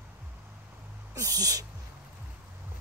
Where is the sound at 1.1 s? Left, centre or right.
Right.